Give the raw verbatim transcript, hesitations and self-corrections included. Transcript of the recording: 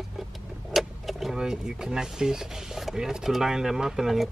The way you connect these, you have to line them up and then you